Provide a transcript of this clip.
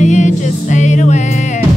It just fade away.